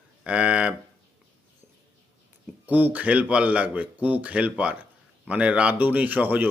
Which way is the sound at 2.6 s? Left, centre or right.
Right.